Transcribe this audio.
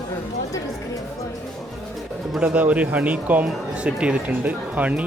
ഇവിടെ ദാ ഒരു honey com set ചെയ്തിട്ടുണ്ട്. ഹണി.